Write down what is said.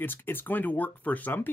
It's going to work for some people.